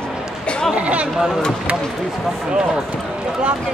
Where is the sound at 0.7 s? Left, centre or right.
Right.